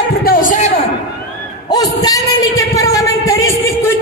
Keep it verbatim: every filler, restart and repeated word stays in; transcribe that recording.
Продължава. Останалите парламентаристи, в които